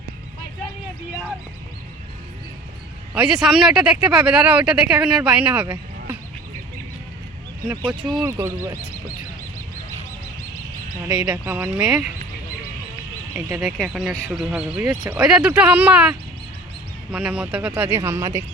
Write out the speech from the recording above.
ওই যে সামনে ওইটা দেখতে পাবে, দাঁড়া, ওইটা দেখে এখন আর বাইনা হবে। এখানে প্রচুর গরু আছে, প্রচুর। আর এই দেখো আমার মেয়ে, এইটা দেখে এখন আর শুরু হবে, বুঝেছো? ওইটা দুটো হাম্মা, মানে মতো কথা আজকে হাম্মা দেখতে।